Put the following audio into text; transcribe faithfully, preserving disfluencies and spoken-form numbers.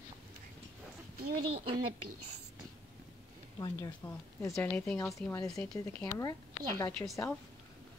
Beauty and the Beast. Wonderful. Is there anything else you want to say to the camera Yeah. about yourself?